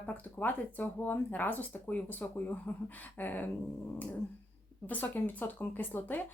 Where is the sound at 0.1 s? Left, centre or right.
Left.